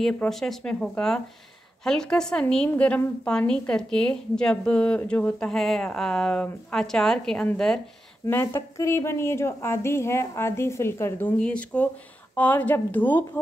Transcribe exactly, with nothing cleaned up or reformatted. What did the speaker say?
ये प्रोसेस में होगा। हल्का सा नीम गर्म पानी करके जब जो होता है अचार के अंदर मैं तकरीबन ये जो आधी है आधी फिल कर दूंगी इसको। और जब धूप हो।